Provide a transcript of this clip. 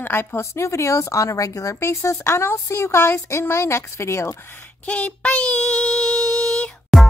I post new videos on a regular basis, and I'll see you guys in my next video. Okay, bye!